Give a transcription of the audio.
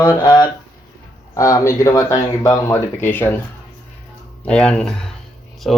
At may ginawa tayong ibang modification. Ayan. So,